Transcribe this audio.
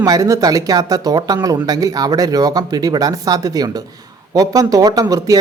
മരുന്ന് തളിക്കാത്ത തോട്ടങ്ങളുണ്ടെങ്കിൽ അവിടെ രോഗം പിടിപെടാൻ സാധ്യതയുണ്ട്. ഒപ്പം തോട്ടം വൃത്തിയായി.